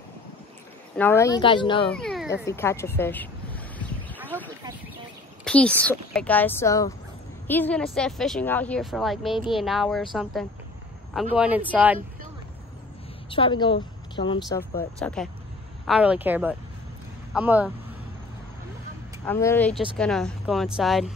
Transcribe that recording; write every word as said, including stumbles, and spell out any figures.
And I'll let you guys know if we catch a fish. I hope we catch a fish. Peace. All right, guys, so he's gonna stay fishing out here for like maybe an hour or something. I'm going inside. He's probably gonna kill himself, but it's okay. I don't really care, but I'm a, I'm literally just gonna go inside.